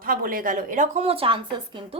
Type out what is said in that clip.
বলে গেল, এরকমও চান্সেস কিন্তু।